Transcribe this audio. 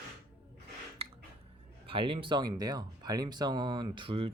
발림성인데요. 발림성은 둘